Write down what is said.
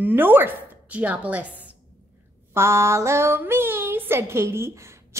North Geopolis. Follow me, said Katie.